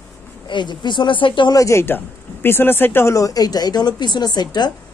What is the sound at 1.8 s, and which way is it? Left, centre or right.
Speech, left.